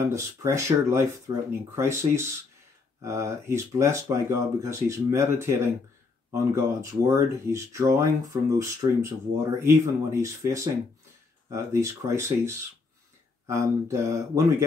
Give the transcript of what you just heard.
Tremendous pressure, life-threatening crises. He's blessed by God because he's meditating on God's word. He's drawing from those streams of water, even when he's facing these crises. And when we get